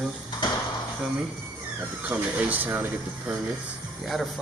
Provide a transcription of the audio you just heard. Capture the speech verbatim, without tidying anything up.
Feel me? Have to come to H-Town to get the permits. You gotta.